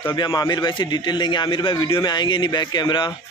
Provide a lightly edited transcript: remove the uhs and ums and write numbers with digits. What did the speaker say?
तो अभी हम आमिर भाई से डिटेल लेंगे। आमिर भाई वीडियो में आएंगे नहीं, बैक कैमरा।